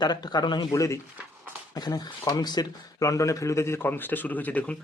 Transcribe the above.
তার একটা কারণ আমি বলে দিই। এখানে কমিক্সের লন্ডনে ফেলুদা যে কমিক্সটা শুরু হয়েছে, দেখুন।